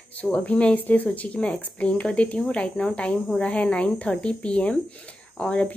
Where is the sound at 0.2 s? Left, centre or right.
Centre.